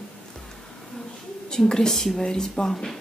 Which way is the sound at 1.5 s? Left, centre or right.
Centre.